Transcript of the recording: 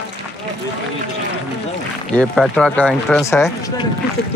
ये पेट्रा का एंट्रेंस है।